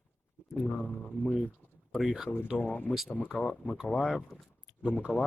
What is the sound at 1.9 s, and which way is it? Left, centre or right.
Speech, centre.